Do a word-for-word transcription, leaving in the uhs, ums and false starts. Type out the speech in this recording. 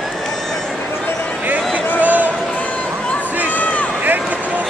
Head control. Position. Head control.